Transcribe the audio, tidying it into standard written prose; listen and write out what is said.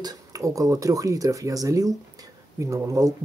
Около 3 литров я залил. Видно, он